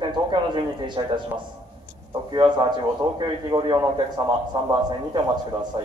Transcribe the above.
東京の順に停車いたします。特急あずさ8号東京行きご利用のお客様、3番線にてお待ちください。